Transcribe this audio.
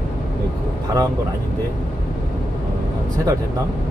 네, 그 바라한 건 아닌데 한 3달 됐나?